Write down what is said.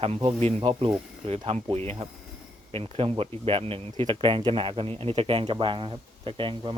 ทำพวกดินเพาะปลูกหรือทำปุ๋ยครับ เป็นเครื่องบดอีกแบบหนึ่งที่ตะแกรงจะหนากว่านี้ อันนี้ตะแกรงจะบางนะครับ ตะแกรงประมาณ